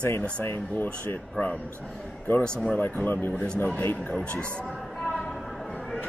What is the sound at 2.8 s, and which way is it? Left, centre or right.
Speech, left.